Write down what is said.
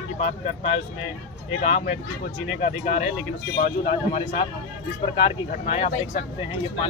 की बात करता है, उसमें एक आम व्यक्ति को जीने का अधिकार है, लेकिन उसके बावजूद आज हमारे साथ इस प्रकार की घटनाएं आप देख सकते हैं। ये पानी।